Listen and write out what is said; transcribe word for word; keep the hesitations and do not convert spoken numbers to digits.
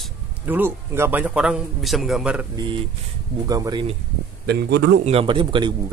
Dulu nggak banyak orang bisa menggambar di buku gambar ini. Dan gue dulu nggambarnya bukan di buku.